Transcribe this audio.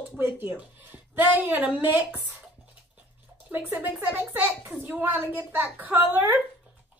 With you. Then you're gonna mix, mix it, mix it, mix it, because you want to get that color.